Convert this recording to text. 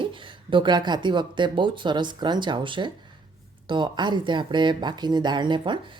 ઢોકળા ખાતી વખતે બહુ જ સરસ ક્રંચ આવશે. તો આ રીતે આપણે બાકીની દાળને પણ.